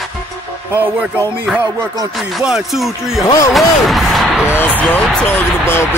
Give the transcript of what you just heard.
Hard work on me, hard work on three. 1, 2, 3, hard work. That's what I'm talking about.